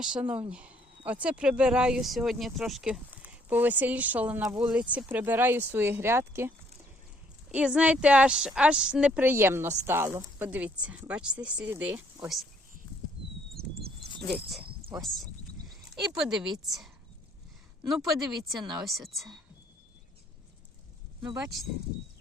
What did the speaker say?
Шановні, оце прибираю сьогодні, трошки повеселішала на вулиці, прибираю свої грядки. І знаєте, аж неприємно стало. Подивіться, бачите сліди? Ось. Дивіться, ось. І подивіться. Ну, подивіться на ось оце. Ну, бачите?